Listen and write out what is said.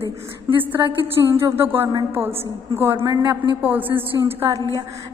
جس طرح کہ change of the government policy, government نے اپنی پالیسیز چینج کر لیا۔